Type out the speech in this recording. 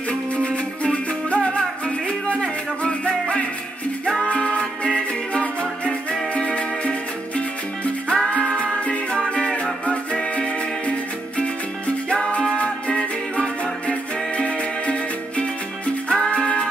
Tu futuro va conmigo, negro José. Yo te digo porque sé. Amigo negro José, yo te digo porque sé.